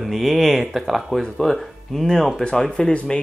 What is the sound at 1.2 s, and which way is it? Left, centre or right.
Speech, centre.